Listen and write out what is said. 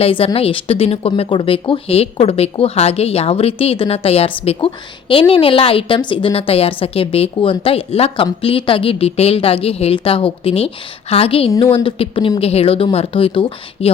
ಫರ್ಟಿಲೈಸರ್ನ ಎಷ್ಟು ದಿನಕ್ಕೊಮ್ಮೆ ಕೊಡಬೇಕು, ಹೇಗೆ ಕೊಡಬೇಕು, ಹಾಗೆ ಯಾವ ರೀತಿ ಇದನ್ನು ತಯಾರಿಸಬೇಕು, ಏನೇನೆಲ್ಲ ಐಟಮ್ಸ್ ಇದನ್ನು ತಯಾರಿಸೋಕ್ಕೆ ಬೇಕು ಅಂತ ಎಲ್ಲ ಕಂಪ್ಲೀಟಾಗಿ ಡಿಟೇಲ್ಡಾಗಿ ಹೇಳ್ತಾ ಹೋಗ್ತೀನಿ. ಹಾಗೆ ಇನ್ನೂ ಒಂದು ಟಿಪ್ ನಿಮಗೆ ಹೇಳೋದು ಮರ್ತೋಯ್ತು.